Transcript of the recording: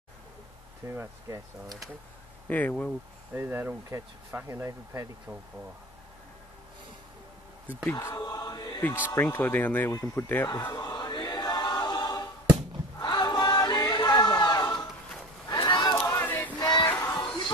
Too much gas, I reckon. Yeah, well... Either that'll catch a fucking heap of paddocks on fire. There's a big, big sprinkler down there we can put out with.